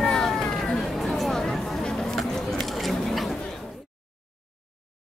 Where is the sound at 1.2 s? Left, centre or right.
Centre.